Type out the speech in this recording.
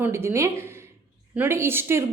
ಕೊಂಡಿದ್ದೀನಿ ನೋಡಿ, ಇಷ್ಟಿರ್.